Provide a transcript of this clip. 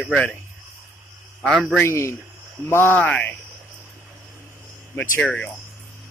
Get ready. I'm bringing my material.